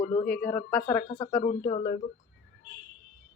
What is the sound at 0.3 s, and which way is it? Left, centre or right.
Speech, centre.